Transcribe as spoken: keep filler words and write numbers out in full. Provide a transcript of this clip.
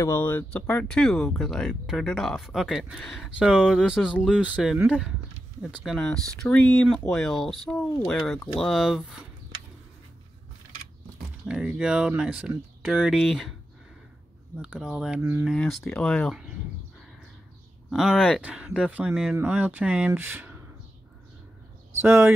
Well, it's a part two because I turned it off. Okay, so this is loosened. It's gonna stream oil, so wear a glove. There you go, nice and dirty. Look at all that nasty oil. All right, definitely need an oil change. So